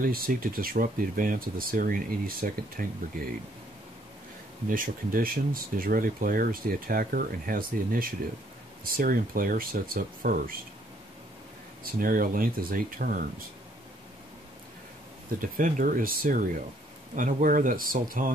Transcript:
Seek to disrupt the advance of the Syrian 82nd Tank Brigade. Initial conditions: the Israeli player is the attacker and has the initiative. The Syrian player sets up first. Scenario length is 8 turns. The defender is Syria. Unaware that Sultan